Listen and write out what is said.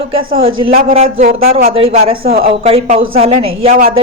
तालुक्यासह जिल्हाभरात जोरदार वादळी वाऱ्यासह अवकाळी पाऊस झाल्याने या वादळी.